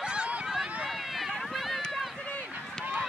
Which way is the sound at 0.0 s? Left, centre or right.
Right.